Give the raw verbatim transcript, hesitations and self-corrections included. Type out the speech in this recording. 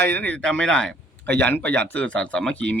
นั่นจำไม่ได้ ขยันประหยัดซื่อสัตย์สามัคคี